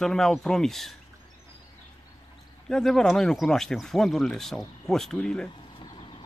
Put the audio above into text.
Lumea au promis. E adevărat, noi nu cunoaștem fondurile sau costurile.